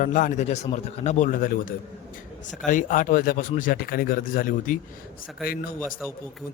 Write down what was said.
आणि त्यांच्या समर्थकांना बोलवण्यात आले होतं. सकाळी 8 वाजल्यापासूनच या ठिकाणी गर्दी झाली होती. सकाळी 9 वाजता उपमुख्यमंत्री.